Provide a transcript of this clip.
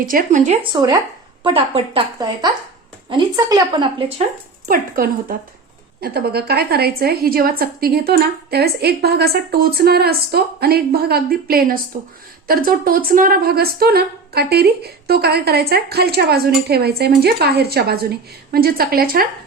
म्हणजे सोऱ्यात पटापट टाकता येतात आणि चकल्या पण आपल्या छान पटकन होतात. आता बघा काय करायचंय, ही जेव्हा चकती घेतो ना त्यावेळेस एक भाग असा टोचणारा असतो आणि एक भाग अगदी प्लेन असतो. तर जो टोचणारा भाग असतो ना काटेरी, तो काय करायचा आहे, खालच्या बाजूने ठेवायचा आहे, म्हणजे बाहेरच्या बाजूने, म्हणजे चकल्या छान.